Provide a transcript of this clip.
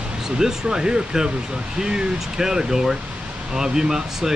So this right here covers a huge category of, you might say,